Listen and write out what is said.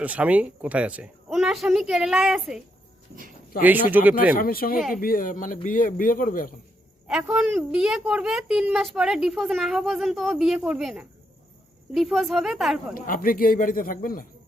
স্বামী কোথায় আছে? ওনার স্বামী কেরালায় আছে। তো এই সুযোগে প্রেম। আপনার স্বামীর সঙ্গে কি বিয়ে, মানে বিয়ে বিয়ে করবে এখন? এখন বিয়ে করবে 3 মাস পরে, ডিভোর্স না হওয়া পর্যন্ত ও বিয়ে করবে না, ডিভোর্স হবে তারপরে। আপনি কি এই বাড়িতে থাকবেন না?